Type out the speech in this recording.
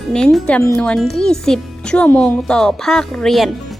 เน้นจำนวน 20 ชั่วโมงต่อภาคเรียน